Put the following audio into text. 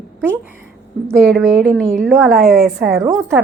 తిప్పి వేడి వేడి నీళ్ళు అలా వేశారు.